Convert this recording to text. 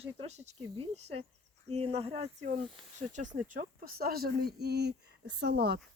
Ще й трошечки більше. І на грядці он ще часничок посаджений і салат.